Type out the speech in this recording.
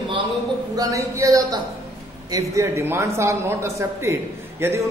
मांगों को पूरा नहीं किया जाता, if their demands are not accepted, यदि।